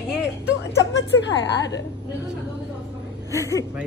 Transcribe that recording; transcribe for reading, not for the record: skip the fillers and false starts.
ये तो चम्मच से खा यार।